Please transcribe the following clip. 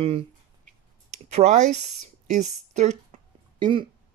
Price is in.